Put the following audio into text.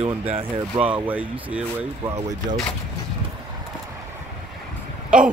Doing down here at Broadway. You see it, way Broadway Joe. Oh!